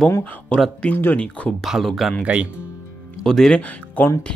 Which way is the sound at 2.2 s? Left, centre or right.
Right.